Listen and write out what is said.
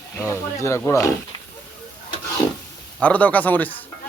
ও, জিরা গুঁড়া। আরো দাও কাঁচামরিচ।